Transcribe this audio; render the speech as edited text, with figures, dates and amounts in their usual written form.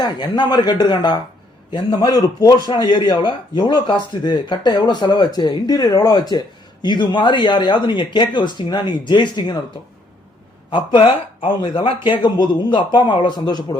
என்ன மாதிரி கட்டிருக்காண்டா, எந்த மாதிரி ஒரு போர்ஷான ஏரியாவில் எவ்வளோ காஸ்ட், இது கட்ட எவ்வளோ செலவாச்சு, இன்டீரியர் எவ்வளோ ஆச்சு, இது மாதிரி யாரையாவது நீங்கள் கேட்க வச்சிட்டிங்கன்னா நீங்கள் ஜெயிச்சிட்டிங்கன்னு அர்த்தம். அப்போ அவங்க இதெல்லாம் கேட்கும்போது உங்கள் அப்பா அம்மா எவ்வளோ சந்தோஷப்படுவாங்க.